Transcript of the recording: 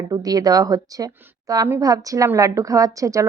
লাড্ডু দিয়ে দেওয়া হচ্ছে। তো আমি ভাবছিলাম লাড্ডু খাওয়াচ্ছে, চলো।